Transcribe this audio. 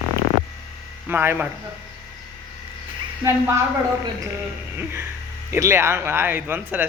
Mai ಮಾಡು. ನನ್ ಮಾಡ್ಬೇಡ ಪ್ರಜ್ಜು. ಇರಲಿ, ಇದು ಒಂದ್ಸಲ.